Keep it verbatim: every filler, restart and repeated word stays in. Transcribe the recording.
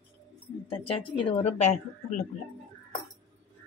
தைச்சாச்சு. இது ஒரு பேக் உள்ளுக்குள்ளே.